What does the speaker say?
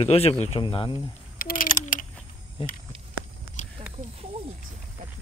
그래도 어제보다 좀 낫네. 예. 그럼 풍운이지.